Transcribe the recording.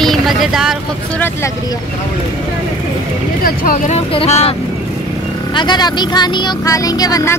मज़ेदार खूबसूरत लग रही है। ये तो अच्छा हो गया ना। हाँ, अगर अभी खानी हो खा लेंगे, वरना।